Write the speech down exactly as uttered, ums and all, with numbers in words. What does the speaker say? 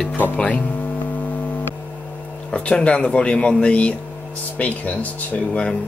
Properly. I've turned down the volume on the speakers to um,